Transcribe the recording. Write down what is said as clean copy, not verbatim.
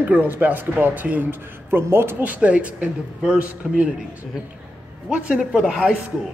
Girls basketball teams from multiple states and diverse communities. What's in it for the high school?